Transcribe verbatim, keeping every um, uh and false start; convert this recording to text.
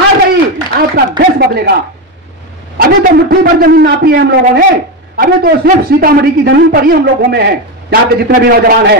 रही, आपका देश बदलेगा। अभी तो मुट्ठी भर जमीन नापी है हम लोगों ने, अभी तो सिर्फ सीतामढ़ी की जमीन पर ही हम लोग घूमे हैं। यहाँ के जितने भी नौजवान हैं।